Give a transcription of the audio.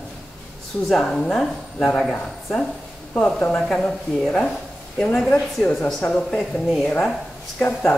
Susanna, la ragazza, porta una canottiera e una graziosa salopette nera scartata.